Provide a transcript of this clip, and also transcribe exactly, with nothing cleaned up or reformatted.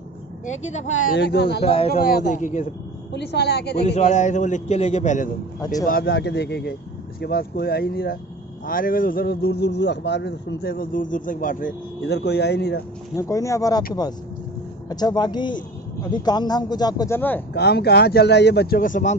एक ही दफा आया था खाना, एक दो दफा आया था, वो देखे के पुलिस वाले आके पुलिस वाले आए थे, वो लिख के लेके पहले तो, अच्छा। फिर बाद में आके देखे गए। इसके बाद कोई आ ही नहीं रहा। आ रहे हुए तो उधर तो दूर दूर दूर अखबार में तो सुनते हैं तो दूर दूर तक बांट रहे, इधर कोई आ ही नहीं रहा। यहाँ कोई नहीं आ पा रहा आपके पास। अच्छा, बाकी अभी काम धाम कुछ आपका चल रहा है? काम कहाँ चल रहा है, ये बच्चों का सामान।